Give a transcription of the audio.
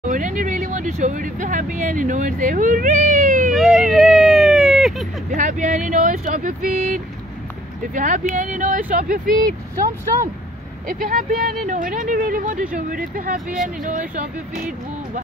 It and you really want to show it, if you're happy and you know it, say hooray! Hooray! If you're happy and you know it, stomp your feet. If you're happy and you know it, stomp your feet. Stomp, stomp. If you're happy and you know it and you really want to show it, if you're happy and you know it, stomp your feet. Woo.